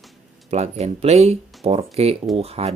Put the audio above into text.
Plug and play 4K UHD.